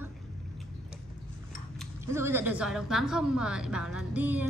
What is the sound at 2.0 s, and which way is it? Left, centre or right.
A woman's voice, centre.